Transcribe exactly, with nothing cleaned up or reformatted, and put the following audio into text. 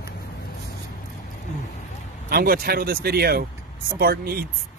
I'm gonna title this video, Spartan Eats.